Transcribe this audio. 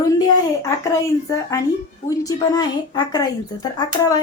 रुंदी आहे 11 इंच आणि उंची पण आहे 11 इंच. तर 11 बाय